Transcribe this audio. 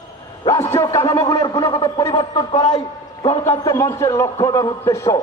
রাষ্ট্রীয় কাঠামোগুলোর গুণগত পরিবর্তন করাই গণতন্ত্র মঞ্চের লক্ষ্য এবং উদ্দেশ্য।